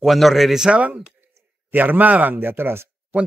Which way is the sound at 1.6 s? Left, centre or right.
Right.